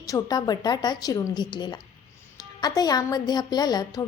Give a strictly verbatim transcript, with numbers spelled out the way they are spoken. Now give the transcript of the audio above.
छोटा बटाटा चिरून घेतलेला. आता यामध्ये आपल्याला थोडं.